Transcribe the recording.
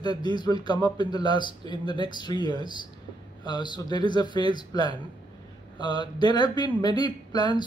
That these will come up in the next 3 years. So there is a phase plan. There have been many plans.